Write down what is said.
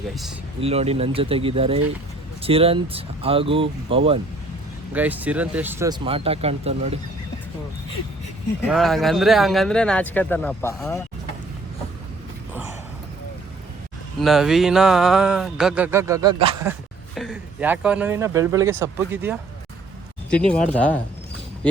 Guys, ಇಲ್ಲಿ ನೋಡಿ, ನನ್ನ ಜೊತೆಗಿದ್ದಾರೆ ಚಿರಂತ್ ಹಾಗೂ ಭವನ್. ಗೈಸ್, ಚಿರಂತ್ ಎಷ್ಟು ಸ್ಮಾರ್ಟಾಗಿ ಕಾಣ್ತಾನೆ ನೋಡಿ. ಹಂಗಂದ್ರೆ ನಾಚ್ಕತಾನಪ್ಪ. ನವೀನ ಗಗ್ಗ ಗಗ್ಗ ಗಗ್ಗ. ಯಾಕೋ ನವೀನ, ಬೆಳಗ್ಗೆ ಸಪ್ಪಗಿದ್ಯಾ? ತಿಂಡಿ ಮಾಡ್ದಾ?